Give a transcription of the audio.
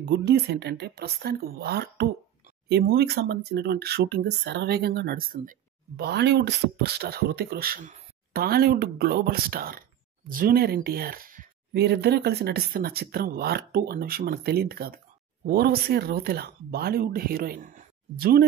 Good news ఏంటంటే ప్రస్తుతానికి war 2 ఈ మూవీకి సంబంధించినటువంటి షూటింగ్ శరవేగంగా నడుస్తుంది. Bollywood super star Hrithik Roshan, Tollywood global star junior NTR వీరిద్దరూ కలిసి నటిస్తున్న చిత్రం వార్ 2 అన్న విషయం మనకు తెలియదు కాదు. Urvashi Rautela Bollywood heroine, junior.